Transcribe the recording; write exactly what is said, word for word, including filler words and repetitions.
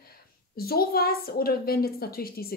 Sowas, oder wenn jetzt natürlich diese